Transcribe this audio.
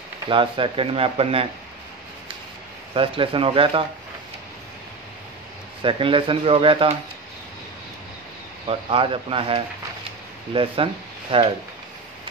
Class second में अपन ने first lesson हो गया था, सेकंड लेसन भी हो गया था और आज अपना है लेसन थर्ड।